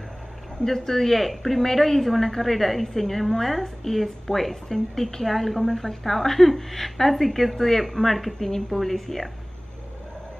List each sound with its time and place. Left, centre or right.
0.7 s a woman's voice: centre